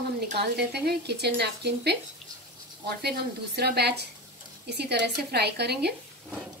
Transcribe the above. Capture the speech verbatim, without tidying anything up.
हम निकाल देते हैं किचन नैपकिन पे और फिर हम दूसरा बैच इसी तरह से फ्राई करेंगे।